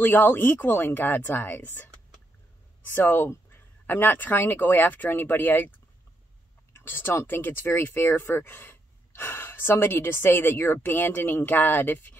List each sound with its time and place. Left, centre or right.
0.0 s speech: left
2.9 s speech: left
6.7 s speech: left